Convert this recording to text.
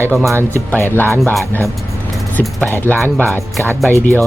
ประมาณ 18 ล้านบาทนะครับ 18 ล้านบาทการ์ดใบเดียว